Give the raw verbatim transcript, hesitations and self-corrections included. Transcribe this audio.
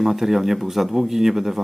Materiał nie był za długi, nie będę Wam